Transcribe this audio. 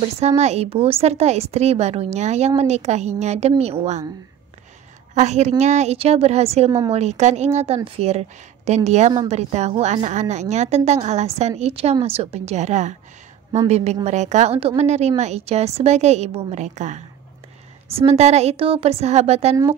Bersama ibu serta istri barunya yang menikahinya demi uang. Akhirnya Icha berhasil memulihkan ingatan Veer dan dia memberitahu anak-anaknya tentang alasan Icha masuk penjara, membimbing mereka untuk menerima Icha sebagai ibu mereka. Sementara itu, persahabatan.